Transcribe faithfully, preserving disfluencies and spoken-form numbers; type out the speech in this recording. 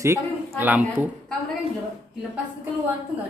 Lampu. Kalau mereka dilepas keluar tuh nggak.